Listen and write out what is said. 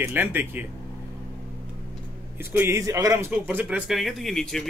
Length देखिए इसको, यही से अगर हम इसको ऊपर से प्रेस करेंगे तो ये नीचे भी।